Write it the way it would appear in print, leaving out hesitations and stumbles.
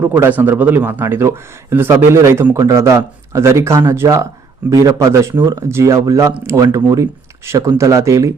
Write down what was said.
ಕೂಡ ಈ ಸಂದರ್ಭದಲ್ಲಿ ಮಾತನಾಡಿದರು. ಇಂದು ಸಭೆಯಲ್ಲಿ ರೈತ ಮುಖಂಡರಾದ ದರಿಖಾನ್ ಅಜ್ಜ, ಬೀರಪ್ಪ ದಶ್ನೂರ್, ಜಿಯಾವುಲ್ಲಾ ವಂಟಮೂರಿ, ಶಕುಂತಲಾ ತೇಲಿ,